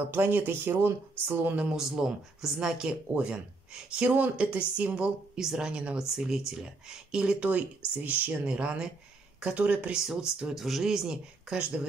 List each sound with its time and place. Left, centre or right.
0.1 s speech: right
1.7 s a woman's voice: centre
9.9 s a woman's voice: centre